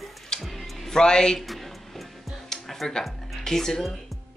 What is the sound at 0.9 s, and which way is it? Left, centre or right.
Speech, left.